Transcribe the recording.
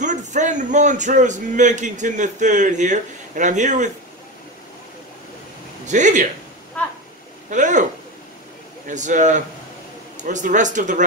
Good friend Montrose Monkington III here, and I'm here with Xavier. Hi. Hello. Where's the rest of the